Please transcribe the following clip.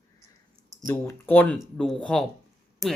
ดูก้นดูขอบ